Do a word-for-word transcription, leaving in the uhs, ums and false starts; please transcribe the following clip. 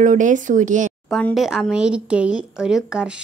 സൂര്യൻ. പണ്ട് അമേരിക്കയിൽ ഒരു കർഷകൻ.